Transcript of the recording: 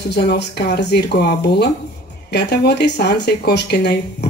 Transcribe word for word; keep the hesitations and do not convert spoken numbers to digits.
Sudzanovska ar zirgu Abula. Gatavoties Ancei Koškinai.